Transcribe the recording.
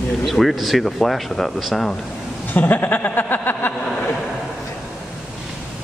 It's weird to see the flash without the sound.